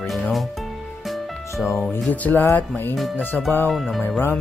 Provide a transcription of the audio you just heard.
You know? So, higit sa lahat, mainit na sabaw na may ramen.